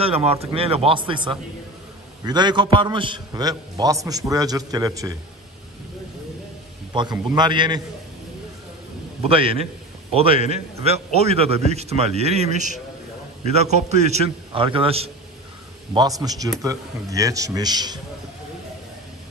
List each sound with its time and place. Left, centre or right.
0.0 s a man's voice: right
6.9 s a man's voice: centre
9.2 s a man's voice: centre